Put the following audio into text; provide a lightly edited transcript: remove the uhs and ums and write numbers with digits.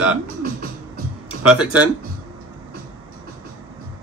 That. Perfect 10?